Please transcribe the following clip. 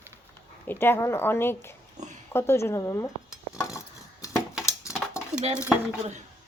এটা এখন অনেক, কত ওজন হবে আম্মু? 1.5 কেজি করে।